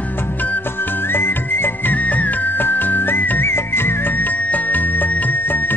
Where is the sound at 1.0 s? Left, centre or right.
Left.